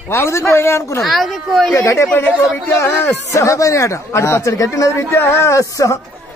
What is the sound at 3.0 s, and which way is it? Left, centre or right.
Speech, left.